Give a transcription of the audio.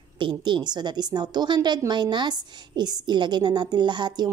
painting. So that is now 200 minus, is ilagay na natin lahat yung